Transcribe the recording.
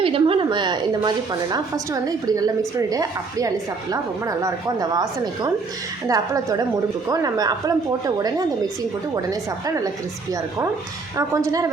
விதமாக நம்ம இந்த மாதிரி பண்ணலாம். ஃபஸ்ட்டு வந்து இப்படி நல்லா மிக்ஸ் பண்ணிவிட்டு அப்படியே அள்ளி சாப்பிட்லாம். ரொம்ப நல்லாயிருக்கும். அந்த வாசனைக்கும் அந்த அப்பளத்தோட முறுக்குக்கும் நம்ம அப்பளம் போட்ட உடனே அந்த மிக்சிங் போட்டு உடனே சாப்பிட்டா நல்லா கிறிஸ்பியாக இருக்கும். கொஞ்ச நேரம்.